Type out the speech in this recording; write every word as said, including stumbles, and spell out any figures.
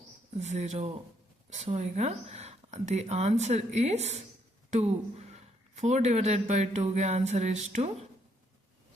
zero so ಈಗ the answer is two four divided by ಟೂಗೆ answer ಎಷ್ಟು?